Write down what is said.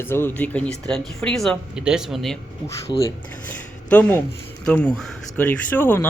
Залив дві каністри антифріза, і десь вони ушли. Тому, скоріш всього, в